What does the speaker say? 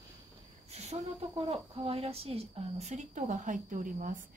裾のところ、可愛らしいスリットが入っております。